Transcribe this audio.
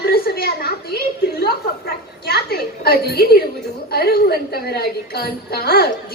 ಪುರಸಭೆಯ ನಾತಿ ತ್ರಿಲೋಕ ಪ್ರಖ್ಯಾತೆ. ಅದೇನಿರುವುದು ಅರಹುವಂತವರಾಗಿ ಕಾಂತ.